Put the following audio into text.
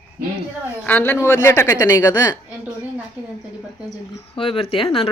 Online ಹೋಗೋದು late ಆಕೈತೇನೆ ಈಗ ಅದು. 8:30 ಹಂಗೆ ಹಾಕಿದೆ ಅಂತ ಬರ್ತೇನೆ ಜಲ್ದಿ. ಹೋಗಿ ಬರ್ತೀಯಾ? ನಾನು.